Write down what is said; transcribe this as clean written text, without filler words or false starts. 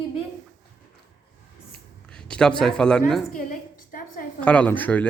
Gibi Kitap sayfalarını rastgele kitap sayfalarını karalım şöyle.